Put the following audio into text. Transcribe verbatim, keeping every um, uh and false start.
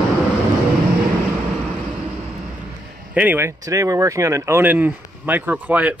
Anyway, today we're working on an Onan Micro Quiet.